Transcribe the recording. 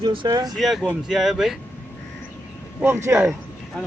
છે. શિયા ગોમથી આવ્યો ભાઈ? કોમથી આવ્યો? અને.